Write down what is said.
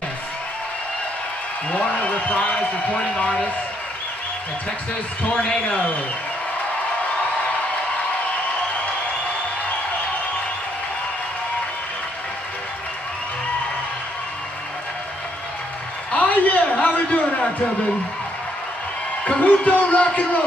Warner Reprise recording artist, the Texas Tornado. Oh yeah, how we doing out there, baby? Conjunto Rock and Roll.